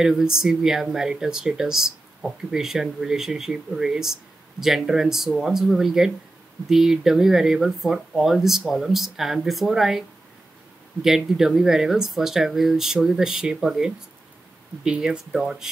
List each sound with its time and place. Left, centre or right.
0.0 s speech: centre